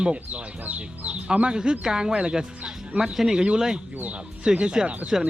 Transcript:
บก 790 เอามาก็คือกางไว้แล้วก็มัดแค่นี้ก็อยู่เลย อยู่ครับ ซื้อแค่เสือกเสือก